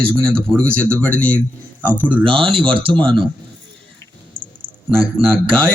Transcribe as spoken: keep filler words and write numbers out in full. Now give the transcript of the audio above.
చేసుకునేంత పొడుగు సిద్ధపడి అప్పుడు రాని వర్తమానం నా నా గాయ.